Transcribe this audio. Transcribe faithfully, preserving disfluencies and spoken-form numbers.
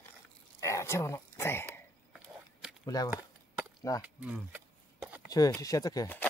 哎，吃了呢，在，我来吧，那，嗯，去去写这个。